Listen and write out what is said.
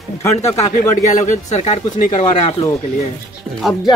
ठंड तो काफ़ी बढ़ गया, लेकिन सरकार कुछ नहीं करवा रहा है आप लोगों के लिए। अब।